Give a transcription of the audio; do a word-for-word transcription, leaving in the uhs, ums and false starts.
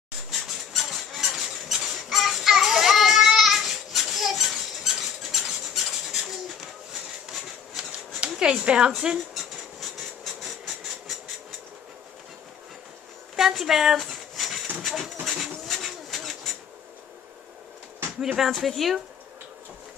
You guys bouncing? Bouncy bounce. Want me to bounce with you?